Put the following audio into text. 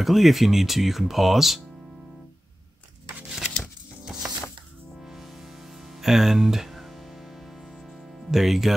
If you need to, you can pause. And there you go.